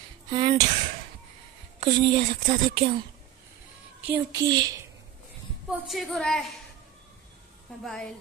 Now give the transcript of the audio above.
And कुछ नहीं कह सकता था क्यों, क्योंकि बहुत शेक हो रहा है मोबाइल।